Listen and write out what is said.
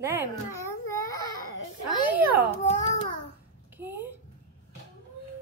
Né, Emily? Aí, ó. Aqui.